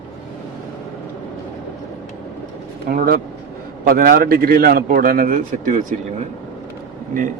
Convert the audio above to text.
നമ്മളിവിടെ 16 ഡിഗ്രിയിലാണ് ഇപ്പോൾ ഉടനെ അത് സെറ്റ് ചെയ്ത് വെച്ചിരിക്കുന്നത്. ഇനി